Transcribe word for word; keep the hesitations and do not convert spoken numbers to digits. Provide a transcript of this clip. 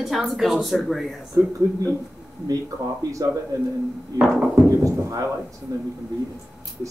The town's official. Councillor Gray has it. Could, could we make copies of it and then you give us the highlights and then we can read it?